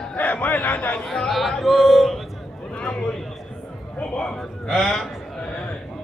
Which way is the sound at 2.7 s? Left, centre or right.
Left.